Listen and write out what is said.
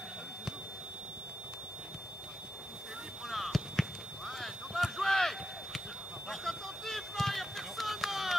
C'est libre là. Ouais, dommage joué. Reste attentif là, il n'y a personne.